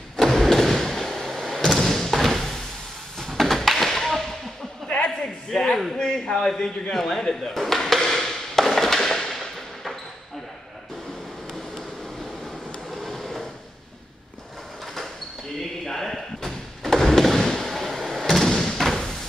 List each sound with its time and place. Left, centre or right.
0.2 s vehicle: centre
1.7 s thump: centre
2.1 s door: centre
3.3 s a sound: centre
4.8 s a sound: left
5.5 s a man's voice: centre
5.9 s a man's voice: left
6.5 s a man's voice: centre
8.0 s a sound: centre
9.3 s fireworks: centre
12.9 s train: centre
15.8 s slam: centre
18.8 s a sound: centre